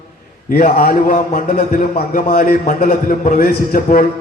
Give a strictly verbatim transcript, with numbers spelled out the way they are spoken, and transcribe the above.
ഈ ആലുവ മണ്ഡലത്തിലും അങ്കമാലി മണ്ഡലത്തിലും പ്രവേശിച്ചപ്പോൾ.